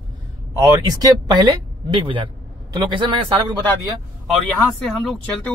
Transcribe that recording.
और इसके पहले बिग बाजार। तो लोकेशन मैंने सारा कुछ बता दिया। और यहाँ से हम लोग चलते।